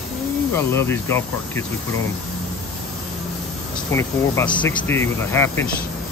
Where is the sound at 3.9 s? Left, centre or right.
Centre.